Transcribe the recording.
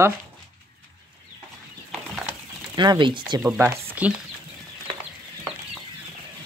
No wyjdźcie, bobaski.